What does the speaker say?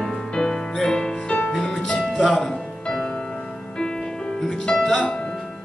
Mais ne me quitte pas. Ne me quitte pas.